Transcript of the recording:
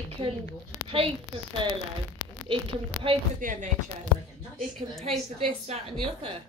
He can pay for furlough, he can pay for the NHS, he can pay for this, that and the other.